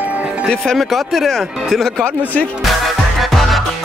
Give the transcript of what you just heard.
Det er fandme godt, det der. Det er noget godt musik.